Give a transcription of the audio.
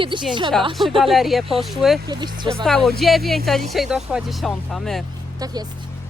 Zdjęcia. Kiedyś trzeba. Trzy galerie poszły. Kiedyś trzeba. Zostało 9, a dzisiaj doszła 10. My. Tak jest.